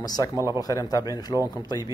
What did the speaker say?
مساكم الله بالخير يا متابعين، شلونكم؟ طيبين؟